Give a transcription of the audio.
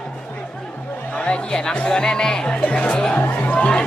เอาอะไรที่ใหญ่ล้ำเรือแน่ๆอย่างนี้